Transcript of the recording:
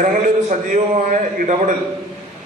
ജനങ്ങളുടെ ഒരു സജീവമായ ഇടപെടൽ.